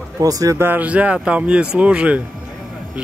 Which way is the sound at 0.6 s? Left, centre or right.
Right.